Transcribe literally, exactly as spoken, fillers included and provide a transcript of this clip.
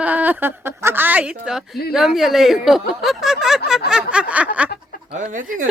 આ ઈ તો રમ્ય લઈ. હવે મેચિંગ.